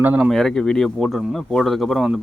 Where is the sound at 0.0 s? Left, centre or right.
Right.